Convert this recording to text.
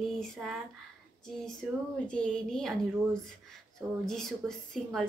लिसा, जिसु, जेनी अनि रोज। सो जिसुको सिङ्गल।